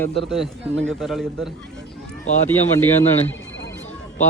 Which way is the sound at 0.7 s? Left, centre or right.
Right.